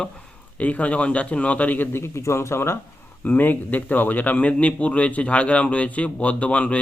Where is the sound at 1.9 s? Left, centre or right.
Left.